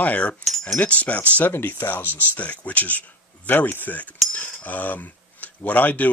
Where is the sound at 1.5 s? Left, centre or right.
Left.